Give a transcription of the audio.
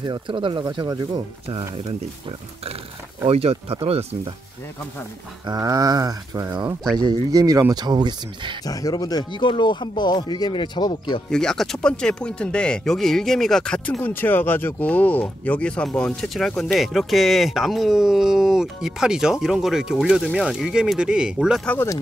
틀어달라고 하셔가지고, 자, 이런 데 있고요. 이제 다 떨어졌습니다. 네, 감사합니다. 아, 좋아요. 자, 이제 일개미로 한번 잡아보겠습니다. 자, 여러분들 이걸로 한번 일개미를 잡아볼게요. 여기 아까 첫 번째 포인트인데 여기 일개미가 같은 군체여가지고 여기서 한번 채취를 할 건데, 이렇게 나무 이파리죠? 이런 거를 이렇게 올려두면 일개미들이 올라타거든요.